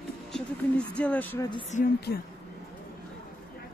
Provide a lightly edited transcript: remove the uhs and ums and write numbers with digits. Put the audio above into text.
Что только не сделаешь ради съемки.